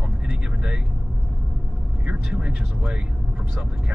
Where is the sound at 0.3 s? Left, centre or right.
Right.